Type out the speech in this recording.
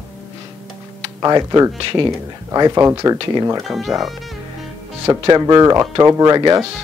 iPhone 13 when it comes out. September, October, I guess.